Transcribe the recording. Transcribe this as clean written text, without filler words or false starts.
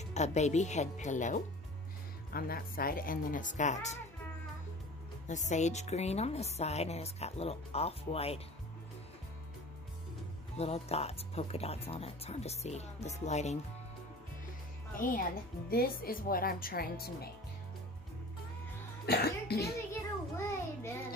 A baby head pillow on that side, and then it's got the sage green on this side, and it's got little off-white little dots, polka dots on it. It's hard to see this lighting. And this is what I'm trying to make. You're giving it away, Nana.